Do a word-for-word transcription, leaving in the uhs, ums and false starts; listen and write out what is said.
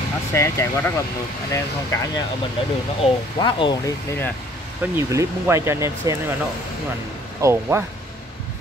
Nó xe chạy qua rất là mượt, anh em thông cảm nha. Ở mình ở đường nó ồn quá ồn đi, nên là có nhiều clip muốn quay cho anh em xem nhưng mà nó nhưng mà ồn quá.